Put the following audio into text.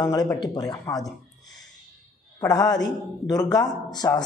പറ്റി പറയാം. ആദ്യം പഠാതി ദുർഗാ.